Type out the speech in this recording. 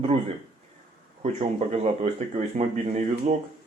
Друзі, хочу вам показати ось такий ось мобільний візок.